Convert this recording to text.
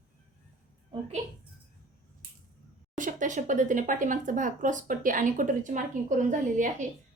Okay, शकता अशा पद्धतीने पाठीमागचा भाग क्रॉसपट्टी आणि कटोरीची मार्किंग करून झालेली आहे.